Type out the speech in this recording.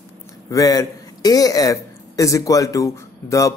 where AF is equal to the